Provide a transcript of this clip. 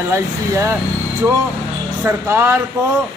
LIC है जो सरकार को।